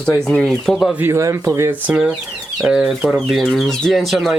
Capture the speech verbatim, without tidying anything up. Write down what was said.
Tutaj z nimi pobawiłem, powiedzmy, e, porobiłem im zdjęcia na